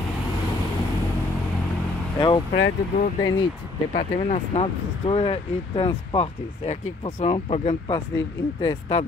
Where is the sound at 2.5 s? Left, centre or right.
Left.